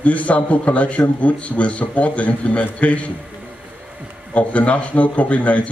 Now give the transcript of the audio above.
These sample collection booths will support the implementation of the National COVID-19.